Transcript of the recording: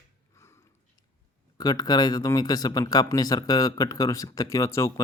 Cut करायचं तुम्ही कसं पण कापणीसारखं कट करू शकता किंवा चौकोनी.